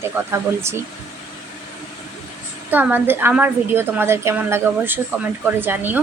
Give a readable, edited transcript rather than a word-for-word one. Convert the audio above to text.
কথা বলছি। তো আমার ভিডিও তোমাদের কেমন লাগে অবশ্যই কমেন্ট করে জানিও।